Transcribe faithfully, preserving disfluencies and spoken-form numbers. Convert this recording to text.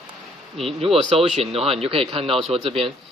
你如果搜寻的话，你就可以看到说这边。